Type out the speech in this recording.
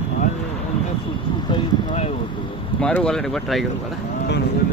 मारो वाला एक बार ट्राई करो वाला।